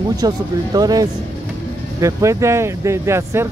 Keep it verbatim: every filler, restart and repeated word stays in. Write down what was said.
Muchos suscriptores, después de, de, de hacer